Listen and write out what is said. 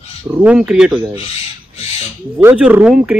Room create हो जाएगा। वो जो रूम क्रिएट